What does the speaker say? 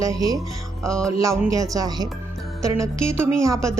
हे लावून घ्यायचं आहे. तर नक्की तुम्ही ह्या पद्धतीने.